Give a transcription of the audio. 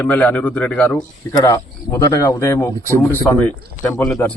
MLA Anirudh Reddy గారు ఇక్కడ మొదటగా ఉదయం కురుముడి స్వామి టెంపుల్ ని.